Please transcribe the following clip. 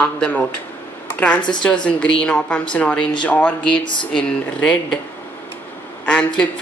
Mark them out. Transistors in green, opamps in orange, OR gates in red, and flip.